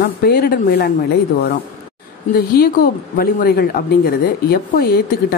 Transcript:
பேரிடர் மேலாண்மையில் இது வரும். இந்த ஹியோகோ வழிமுறைகள் அப்படிங்கிறது எப்போ ஏற்றுக்கிட்டாங்க?